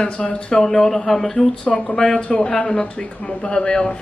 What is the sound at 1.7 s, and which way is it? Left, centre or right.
Speech, left.